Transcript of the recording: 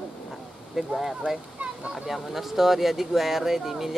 Le guerre. Abbiamo una storia di guerre di migliaia.